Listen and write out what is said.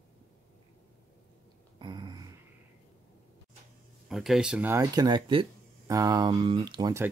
Okay, so now I connect it. Once I